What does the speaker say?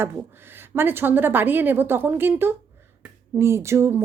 মানে ছন্দটা বাড়িয়ে নেব, তখন কিন্তু নিঝুম।